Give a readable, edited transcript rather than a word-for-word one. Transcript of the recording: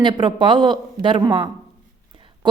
Не пропало дарма.